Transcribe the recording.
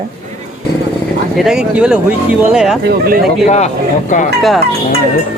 এটাকে কি বলে, হুই কি বলে? হ্যাঁ? নাকি হুক্কা।